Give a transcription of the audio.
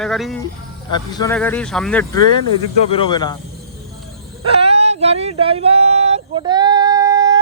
গাড়ি, পিছনে গাড়ি, সামনে ট্রেন, এদিক দিয়েও বেরোবে না। গাড়ি ড্রাইভার কোটে।